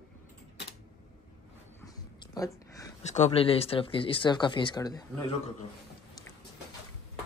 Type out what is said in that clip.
उसको अब ले ले, इस तरफ का फेस कर दे। नहीं, रुक रुक रुक।